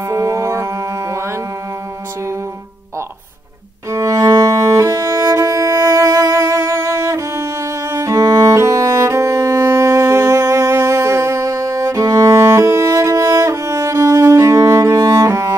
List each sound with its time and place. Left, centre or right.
0.1 s mantra: right
3.9 s music: right